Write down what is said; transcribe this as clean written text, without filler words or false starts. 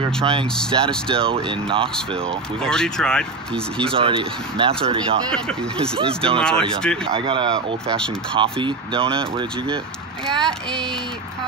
We are trying Status Dough in Knoxville. We've already tried. He's already, Matt's already gone. His donut's already gone. I got a old-fashioned coffee donut. What did you get? I got a